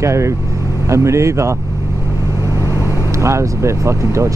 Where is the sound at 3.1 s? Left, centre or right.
Right.